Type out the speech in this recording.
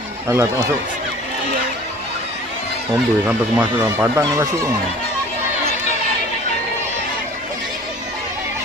Alah, tak masuk. Bomba sampai ke masuk dalam padang masuk.